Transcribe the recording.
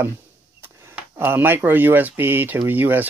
micro USB to